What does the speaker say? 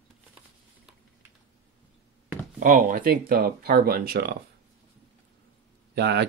Oh, I think the power button shut off. Yeah, I